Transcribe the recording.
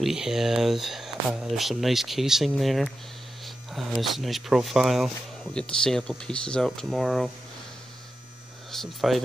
We have, there's some nice casing there. There's a nice profile. We'll get the sample pieces out tomorrow. Some 5